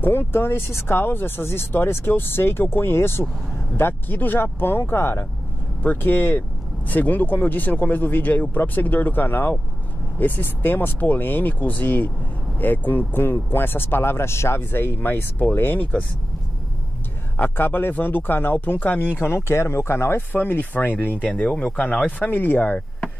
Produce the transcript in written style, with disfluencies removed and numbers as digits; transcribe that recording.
Contando esses causos, essas histórias que eu sei, que eu conheço daqui do Japão, cara. Porque, segundo como eu disse no começo do vídeo aí, o próprio seguidor do canal, esses temas polêmicos e com essas palavras-chave aí mais polêmicas, acaba levando o canal para um caminho que eu não quero. Meu canal é family friendly, entendeu? Meu canal é familiar.